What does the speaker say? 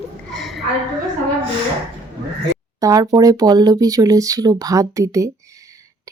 তারপরে পল্লবী চলে এসেছিলো ভাত দিতে।